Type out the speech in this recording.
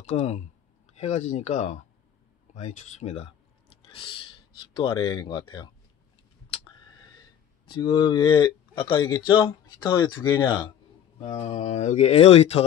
밖은 해가 지니까 많이 춥습니다. 10도 아래인 것 같아요. 지금 왜 아까 얘기했죠? 히터가 왜 두 개냐? 여기 에어 히터가.